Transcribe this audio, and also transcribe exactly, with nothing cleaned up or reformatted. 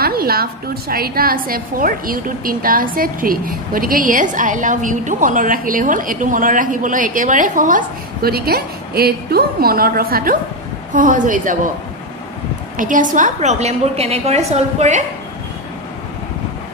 লাভটোত চাৰিটা আছে ফ'ৰ, ইউটোত তিনিটা আছে থ্ৰী। গতিকে য়েছ আই লাভ ইউটো মনত ৰাখিলে হ'ল। এইটো মনত ৰাখিবলৈ একেবাৰে সহজ, গতিকে এইটো মনত ৰখাটো সহজ হৈ যাব। এতিয়া চোৱা, প্ৰব্লেমবোৰ কেনেকৈ ছল্ভ কৰে।